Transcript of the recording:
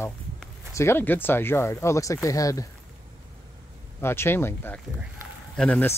So you got a good sized yard. Oh, it looks like they had chain link back there. And then this